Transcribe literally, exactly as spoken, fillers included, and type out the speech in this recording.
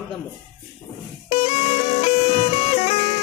The moon.